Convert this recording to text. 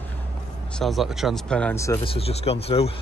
Sounds like the TransPennine service has just gone through.